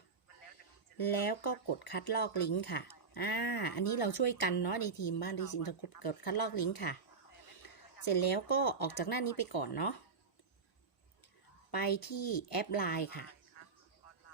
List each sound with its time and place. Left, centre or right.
0.9 s speech: left
11.7 s speech: left
13.6 s a sound: left